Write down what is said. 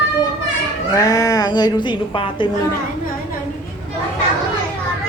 น่าเงยดูสิดูปลาเต็มเลยนะ ไหนไหนไหนดูดิ